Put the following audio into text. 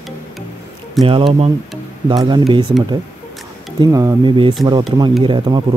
මෙයාලව මං දාගන්නේ බේසමට. ඉතින් මේ බේසමට වතුර මං ඊයේ රෑ තමයි.